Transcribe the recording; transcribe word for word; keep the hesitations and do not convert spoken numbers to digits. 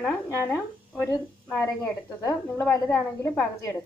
ഞാൻ ഒരു നാരങ്ങ എടുത്തത്. നിങ്ങൾ വലുതാണെങ്കിൽ പകുതി എടുക്കും.